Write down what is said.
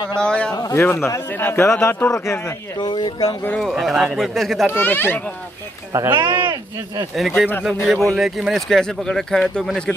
ये बंदा कह रहा दांत तोड़ रखे हैं इसने। तो एक काम करो, आपको लगता है इसके दांत तोड़ रखे हैं? इनके मतलब ये बोल रहे हैं कि मैंने इसको ऐसे पकड़ रखा है तो मैंने इसके।